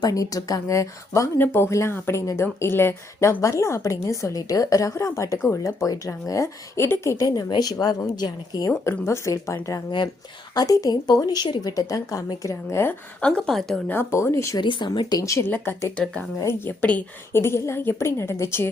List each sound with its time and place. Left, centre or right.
0.0 s a woman's voice: left
1.4 s a woman's voice: left
7.2 s a woman's voice: left
9.0 s a woman's voice: left
10.5 s a woman's voice: left
13.2 s a woman's voice: centre
13.8 s a woman's voice: left
14.2 s a woman's voice: left
14.6 s speech: left
15.2 s a woman's voice: left
15.4 s a woman's voice: left
17.3 s a woman's voice: left